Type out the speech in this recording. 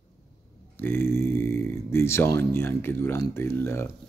Dei sogni anche durante il.